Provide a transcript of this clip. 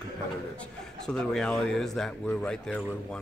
Competitors. So the reality is that we're right there with one.